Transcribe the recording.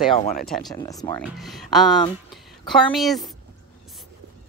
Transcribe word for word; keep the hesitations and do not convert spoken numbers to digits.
They all want attention this morning. Um, Carmi's.